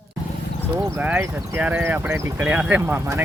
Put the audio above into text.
So guys, અત્યારે આપણે નીકળ્યા છે મામાને.